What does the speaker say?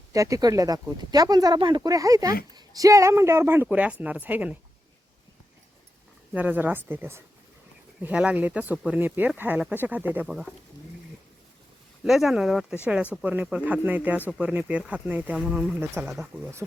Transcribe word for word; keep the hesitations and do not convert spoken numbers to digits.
त्या तिकडल्या दाखवते. त्या पण जरा भांडकुरे आहे. त्या शेळ्या म्हणल्यावर भांडकुरे असणारच आहे का नाही? जरा जरा असते त्याच. ह्या लागले त्या सुपर नेपियर खायला. कशा खाते त्या बघा. लय जाणार वाटतं, शेळ्या सुपर नेपर खात नाही त्या, सुपर नेपियर खात नाही त्या, म्हणून म्हणलं चला दाखवूया.